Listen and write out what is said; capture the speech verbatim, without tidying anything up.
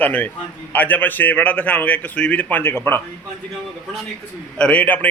ستانویں۔ ہاں جی۔ اج آپاں چھے بڑا دکھاواں گے، اک سوئی وی تے پنج گبھنا۔ ہاں جی، پنج گاواں گبھنا نیں، اک سوئی۔ ریٹ اپنے۔